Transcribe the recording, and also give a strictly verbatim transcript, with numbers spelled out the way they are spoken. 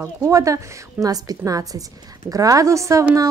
Погода. У нас пятнадцать градусов на